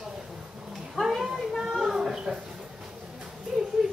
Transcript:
早いな。